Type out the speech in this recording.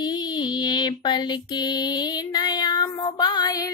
Apple के नया mobile.